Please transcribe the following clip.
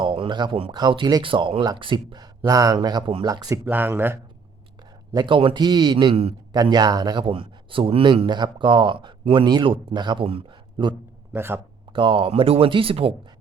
2นะครับผมเข้าที่เลข 2 หลัก 10 ล่างนะครับผมหลัก 10 ล่างนะ และก็วันที่ 1 กันยานะครับผม 01 นะครับก็งวดนี้หลุดนะครับผมหลุดนะครับ ก็มาดูวันที่ 16